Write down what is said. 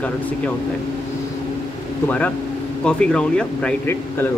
कारण से क्या होता है तुम्हारा कॉफ़ी ग्राउंड या bright red colour.